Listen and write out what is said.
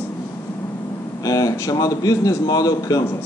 Chamado Business Model Canvas.